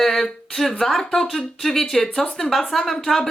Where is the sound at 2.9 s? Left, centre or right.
Centre.